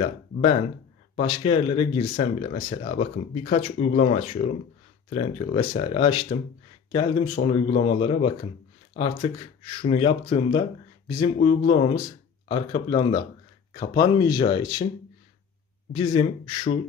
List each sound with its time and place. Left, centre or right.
0.0 s speech: left
15.9 s speech: centre